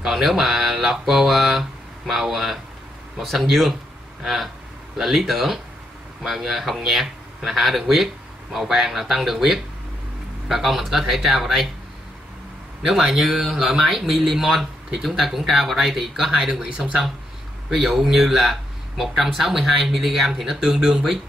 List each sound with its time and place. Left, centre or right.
0.0 s a sound: centre
3.2 s speech: centre
12.8 s speech: centre
17.6 s speech: centre